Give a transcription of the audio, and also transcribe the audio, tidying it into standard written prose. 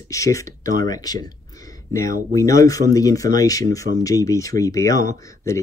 Shift direction. Now, we know from the information from GB3BR that